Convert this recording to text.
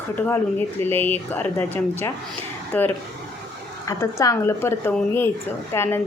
घालून घेतलेलं आहे एक अर्धा चमचा. तर आता चांगलं परतवून घ्यायचं. त्यानंतर.